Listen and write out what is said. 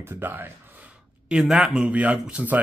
to die. In that movie, since I